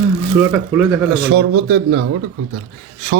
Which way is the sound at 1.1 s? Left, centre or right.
Right.